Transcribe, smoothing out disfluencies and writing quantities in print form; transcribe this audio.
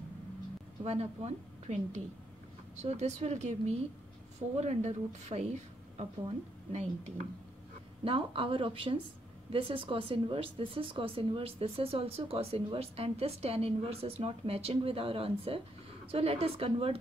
1 upon 20. So this will give me 4 under root 5 upon 19. Now our options, this is cos inverse, this is cos inverse, this is also cos inverse, and this tan inverse is not matching with our answer. So let us convert.